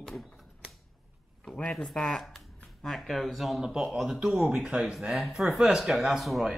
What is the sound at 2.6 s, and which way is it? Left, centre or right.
Speech, centre.